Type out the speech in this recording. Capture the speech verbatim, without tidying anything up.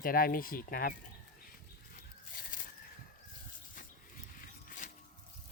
จะได้ไม่ฉีกนะครับ